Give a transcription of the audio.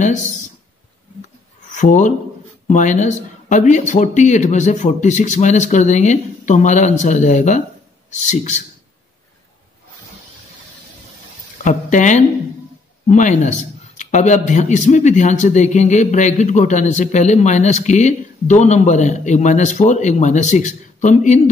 -4 minus, अब ये 48 में से 46 माइनस कर देंगे तो हमारा आंसर आ जाएगा 6। अब 10 माइनस, अब आप ध्यान, इसमें भी ध्यान से देखेंगे, ब्रैकेट को हटाने से पहले माइनस के दो नंबर हैं, एक -4 एक -6, तो हम इन